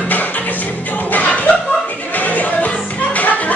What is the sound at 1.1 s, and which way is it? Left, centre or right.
Music, left.